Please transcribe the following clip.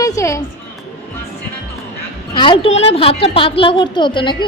হয়েছে? আর একটু মনে হয় ভাতটা পাতলা করতে হতো নাকি?